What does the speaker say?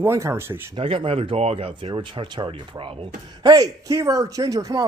One conversation. I got my other dog out there, which is already a problem. Hey, Keever, Ginger, come on.